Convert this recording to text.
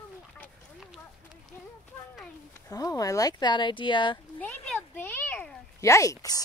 Oh, I like that idea. Maybe a bear. Yikes.